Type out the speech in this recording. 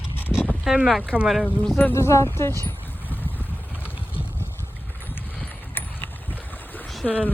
Hemen kameramızı düzelttik. Şöyle.